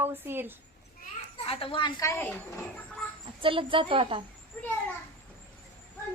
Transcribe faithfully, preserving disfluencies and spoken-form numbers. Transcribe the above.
पाऊस येईल. आता वाहन काय आहे? चलत जातो आता.